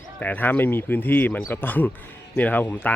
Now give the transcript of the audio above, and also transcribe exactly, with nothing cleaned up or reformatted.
แต่ถ้าไม่มีพื้นที่มันก็ต้อง นี่นะครับผมตาม